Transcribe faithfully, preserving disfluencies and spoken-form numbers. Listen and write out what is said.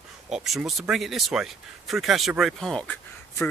Option was to bring it this way, through Cassiobury Park, through